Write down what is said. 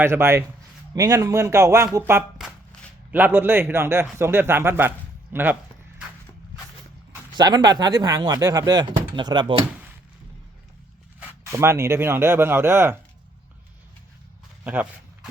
สบายๆมีเงิน19,000ว่างปุ๊บปั๊บ รับรถเลยพี่น้องเด้อส่งเดือน3,000 บาทนะครับ3,000 บาท35งวดเด้อครับเด้อนะครับผม ประมาณนี้เด้อพี่น้องเด้อเบิ่งเอาเด้อ นะครับ